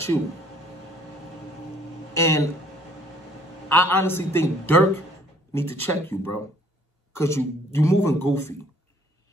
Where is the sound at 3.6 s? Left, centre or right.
Centre.